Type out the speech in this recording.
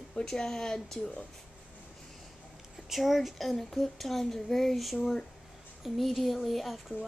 which I had two of. Charge and equip times are very short immediately after.